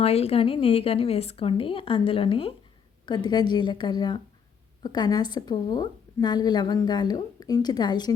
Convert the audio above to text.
Oil కానీ నెయ్యి కానీ వేసుకోండి. అందులోనే కొద్దిగా జీలకర్ర, ఒక అనాస పువ్వు, 4 లవంగాలు, ఇంచు దాల్చిన.